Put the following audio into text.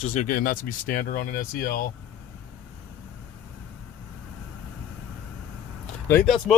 Just again, that's gonna be standard on an SEL. I think that's most.